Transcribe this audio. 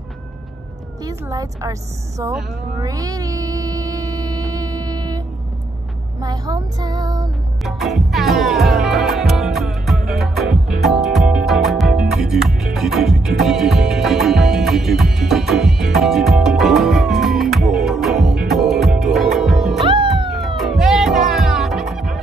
These lights are so pretty. My hometown.